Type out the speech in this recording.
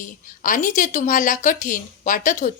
आणि ते तुम्हाला कठीण वाटत होते.